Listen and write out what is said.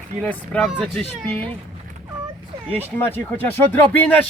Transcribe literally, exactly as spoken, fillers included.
Chwilę sprawdzę, czy śpi. Jeśli macie chociaż odrobinę.